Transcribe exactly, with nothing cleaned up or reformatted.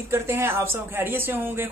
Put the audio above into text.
करते हैं आप सब खैरियत से होंगे।